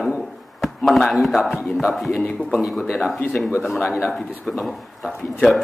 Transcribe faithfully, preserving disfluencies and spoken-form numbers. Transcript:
Menangi tabiin. Tabiin iku pengikute Nabi sing mboten menangi Nabi disebut napa? Tabiin.